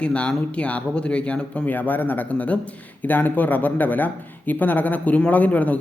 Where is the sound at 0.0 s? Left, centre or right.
Left.